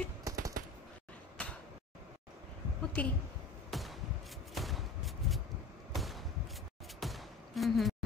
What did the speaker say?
ओ तेरी।